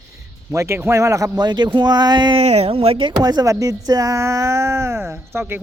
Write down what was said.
หมวยเก๊กฮวยมาแล้วครับหมวยเก๊กฮวยน้องหมวยเก๊กฮวยสวัสดีจ้าเจ้าเก๊ก